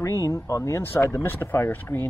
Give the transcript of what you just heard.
Screen on the inside, the Mistifier screen,